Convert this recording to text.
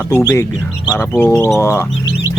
Tubig para po.